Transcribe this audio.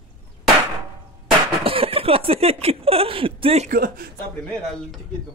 Cinco. Cinco. La primera, el chiquito.